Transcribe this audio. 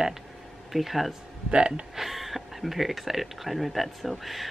Bed, because bed. I'm very excited to climb my bed. So